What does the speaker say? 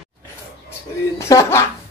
Experience.